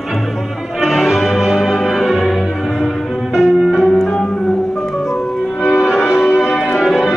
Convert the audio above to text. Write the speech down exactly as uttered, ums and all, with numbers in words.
(no speech)